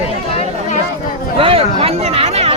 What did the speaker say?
கொஞ்ச நேரம்.